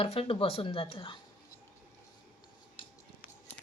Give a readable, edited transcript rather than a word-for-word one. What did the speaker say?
Perfect बसून जातं.